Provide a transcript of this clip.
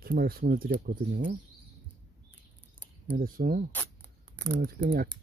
이렇게 말씀을 드렸거든요. 그래서 지금 약